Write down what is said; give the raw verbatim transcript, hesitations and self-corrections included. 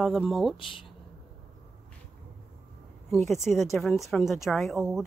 All the mulch, and you can see the difference from the dry old.